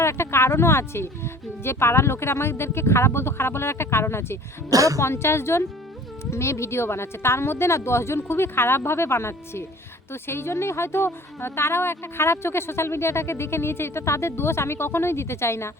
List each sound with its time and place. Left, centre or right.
0.0 s speech: left
4.7 s a woman's voice: right
4.9 s speech: left